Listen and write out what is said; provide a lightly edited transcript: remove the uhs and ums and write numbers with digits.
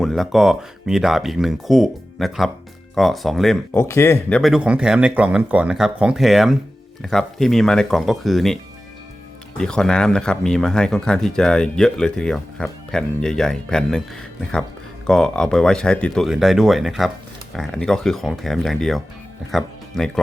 แล้วก็มีดาบอีกหนึ่งคู่นะครับ ก็ 2 เล่ม โอเค เดี๋ยวไปดูของแถมในกล่องกันก่อนนะครับ ของแถมนะครับที่มีมาในกล่องก็คือนี่ ดีคอน้ำนะครับมีมาให้ค่อนข้างที่จะเยอะเลยทีเดียวครับแผ่นใหญ่ ๆ แผ่นหนึ่งนะครับ ก็เอาไปไว้ใช้ติดตัวอื่นได้ด้วยนะครับอันนี้ก็คือของแถมอย่างเดียวนะครับในกล่อง